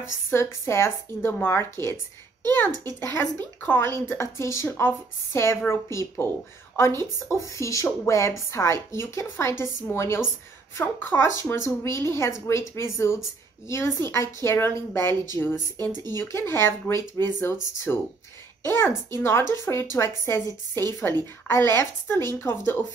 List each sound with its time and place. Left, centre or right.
0.3 s a woman's voice: left